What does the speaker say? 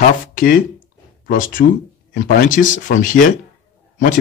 Have k plus 2 in parentheses from here.